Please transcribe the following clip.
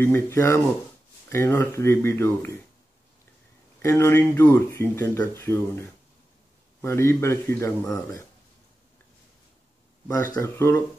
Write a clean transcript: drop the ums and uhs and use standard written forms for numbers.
Rimettiamo ai nostri debitori e non indurci in tentazione, ma liberaci dal male. Basta solo.